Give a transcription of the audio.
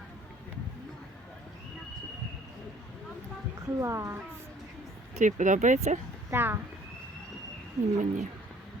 Клас. Тобі подобається? Так. І мені.